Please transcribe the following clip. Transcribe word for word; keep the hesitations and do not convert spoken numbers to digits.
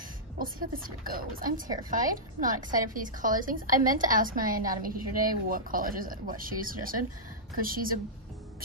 We'll see how this year goes. I'm terrified. I'm not excited for these college things. I meant to ask my anatomy teacher today what colleges, what she suggested, because she's a